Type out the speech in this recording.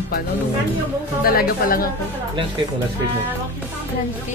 Pa, no? Nung dalaga pa lang ako. Landscape mo, landscape mo. Landscape.